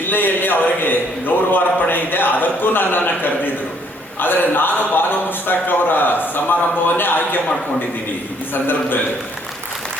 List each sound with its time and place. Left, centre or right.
0.0 s a sound: left
4.2 s a man's voice: left
8.5 s a man's voice: left